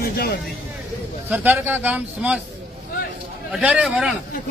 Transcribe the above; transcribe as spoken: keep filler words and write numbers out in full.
સરધારકા ગામ સમસ્ત અઢારે વરણ.